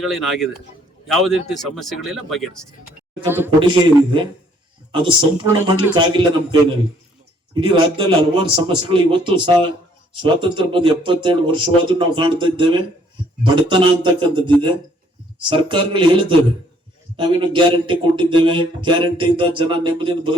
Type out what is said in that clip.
ಏನಾಗಿದೆ, ಯಾವುದೇ ರೀತಿ ಸಮಸ್ಯೆಗಳೆಲ್ಲ ಬಗೆಹರಿಸ್ತೀವಿ. ಕೊಡುಗೆ ಏನಿದೆ ಅದು ಸಂಪೂರ್ಣ ಮಾಡ್ಲಿಕ್ಕೆ ಆಗಿಲ್ಲ ನಮ್ಮ ಕೈನಲ್ಲಿ. ಇಡೀ ರಾಜ್ಯದಲ್ಲಿ ಹಲವಾರು ಸಮಸ್ಯೆಗಳು ಇವತ್ತು ಸಹ ಸ್ವಾತಂತ್ರ್ಯ ಬಂದು 72 ವರ್ಷವಾದ್ರೂ ನಾವು ಕಾಣ್ತಾ ಇದ್ದೇವೆ. ಬಡತನ ಅಂತಕ್ಕಂಥದ್ದಿದೆ. ಸರ್ಕಾರಗಳು ಹೇಳಿದ್ದೇವೆ, ನಾವೇನು ಗ್ಯಾರಂಟಿ ಕೊಟ್ಟಿದ್ದೇವೆ, ಗ್ಯಾರಂಟಿಯಿಂದ ಜನ ನೆಮ್ಮದಿಯಿಂದ.